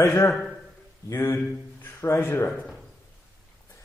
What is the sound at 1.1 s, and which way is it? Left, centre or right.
A man's voice, left.